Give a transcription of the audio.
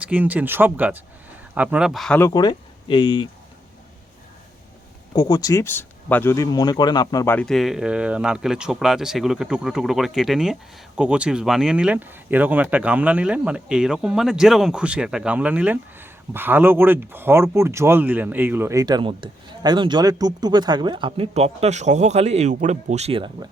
কিনছেন সব গাছ আপনারা ভালো করে এই কোকো চিপস বা যদি মনে করেন আপনার বাড়িতে নারকেলের ছোপড়া আছে, সেগুলোকে টুকরো টুকরো করে কেটে নিয়ে কোকো চিপস বানিয়ে নিলেন। এরকম একটা গামলা নিলেন, মানে এইরকম মানে যেরকম খুশি একটা গামলা নিলেন, ভালো করে ভরপুর জল দিলেন এইটার মধ্যে একদম জলে টুপটুপে থাকবে। আপনি টপটা সহ খালি এই উপরে বসিয়ে রাখবেন।